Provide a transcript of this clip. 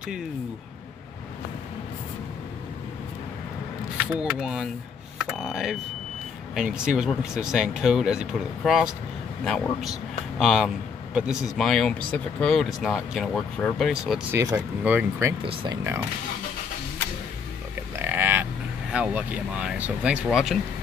2, 4, 1, 5, and you can see it was working because it was saying code as he put it across. Now it works. But this is my own specific code. It's not going to work for everybody. So let's see if I can go ahead and crank this thing now. Look at that. How lucky am I? So thanks for watching.